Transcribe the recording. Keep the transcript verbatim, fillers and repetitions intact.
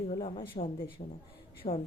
হলো আমার সন্দেশ সোনা। সন্দেশ।